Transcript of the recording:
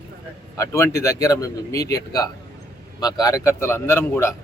అటువంటి దగ్గర మేము ఇమ్మీడియట్గా మా కార్యకర్తలు అందరం కూడా.